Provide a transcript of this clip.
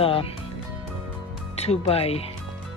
2 by.